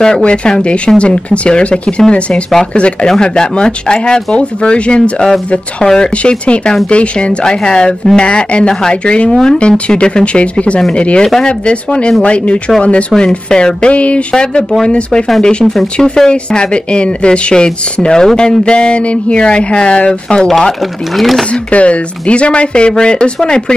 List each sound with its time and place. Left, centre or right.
0.2 s speech: left
13.9 s speech: left
14.3 s speech: centre
15.4 s speech: centre
21.2 s speech: centre
21.6 s speech: left